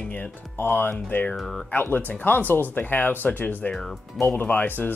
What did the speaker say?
it on their outlets and consoles that they have, such as their mobile devices.